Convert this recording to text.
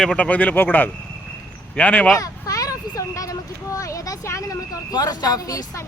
செய்யப்பட்ட பகுதியில் போகக்கூடாது. யானை ஃபயர் ஆஃபீஸ் உண்டா நமக்கு? இப்போ ஏதாச்சும் யானை நம்ம துரத்தி Forest office.